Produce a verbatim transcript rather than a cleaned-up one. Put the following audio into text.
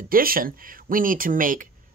Addition, we need to make